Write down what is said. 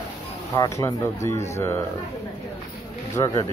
Heartland of these drug.